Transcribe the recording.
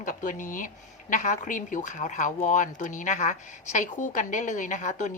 กับตัวนี้นะคะ ครีมผิวขาวถาวรตัวนี้นะคะ ใช้คู่กันได้เลยนะคะ ตัวนี้